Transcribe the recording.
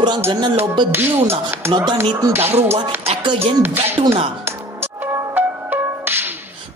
සුරංගන ලොබ දියුණා. නොදනිත් දරුවන් ඇකයෙන් වැටුණා.